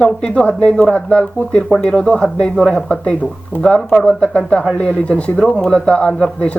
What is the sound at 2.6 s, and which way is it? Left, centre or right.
Speech, centre.